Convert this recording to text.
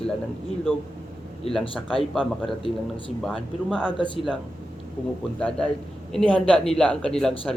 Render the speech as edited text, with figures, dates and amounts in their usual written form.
Sila ng ilog, ilang sakay pa makarating lang ng simbahan, pero maaga silang pumupunta dahil inihanda nila ang kanilang sarili.